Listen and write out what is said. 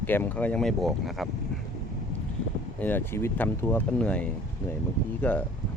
แกรมเขาก็ยังไม่บอกนะครับ เนี่ยชีวิตทำทัวร์ก็เหนื่อยเหนื่อยบางทีก็